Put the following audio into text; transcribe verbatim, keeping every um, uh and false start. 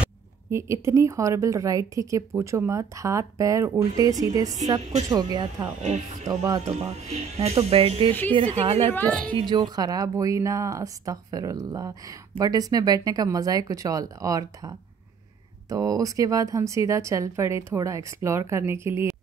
ये इतनी horrible ride थी कि पूछो मत, हाथ पैर उल्टे सीधे सब कुछ हो गया था। ओफ, तौबा तौबा, मैं तो बैठ गई। फिर हालत इसकी जो ख़राब हुई ना, अस्तगफिरुल्लाह। बट इसमें बैठने का मज़ा ही कुछ और, और था। तो उसके बाद हम सीधा चल पड़े थोड़ा एक्सप्लोर करने के लिए।